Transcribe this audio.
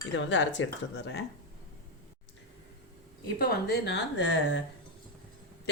இதை வந்து அரைச்சி எடுத்துகிட்டு வந்துடுறேன். இப்போ வந்து நான் இந்த